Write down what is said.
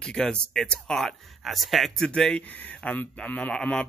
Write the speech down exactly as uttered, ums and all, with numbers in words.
Because it's hot as heck today. I'm I'm I'm, I'm